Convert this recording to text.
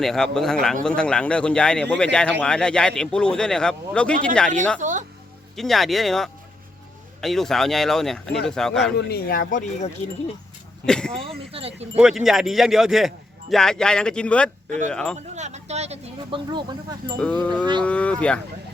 เนี่ยครับเบิ้งทางหลังเบิ้งทางหลังเด้อคุณยายเนี่ยบ่เป็นยายทำหวานแล้วยายเต็มปูรูด้วยเนี่ยครับเราคือกินยาดีเนาะ กินยาดีเลยเนาะ อันนี้ลูกสาวยายเราเนี่ยอันนี้ลูกสาวกลาง ว่ารุ่นนี้ยาบ่ดีก็กินพี่ โอ้มีก็ได้กิน บ่เป็นกินยาดีอย่างเดียวเถอะยาหยังก็กินเบิดเออเอา มันดูแลมันจ้อยกันสิลูกเบิ่งลูกมันดูว่านม เออเพีย